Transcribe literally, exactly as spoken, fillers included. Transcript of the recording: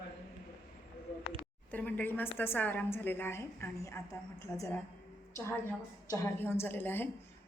तर मंडळी, मस्त असा आराम झालेला आहे आणि आता म्हटलं जरा चहा घ्यावा. चहा घेऊन झालेला आहे.